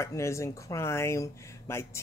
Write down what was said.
Partners in crime, my